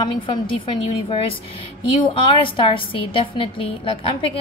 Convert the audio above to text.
Coming from different universe. You are a starseed, definitely. Like, I'm picking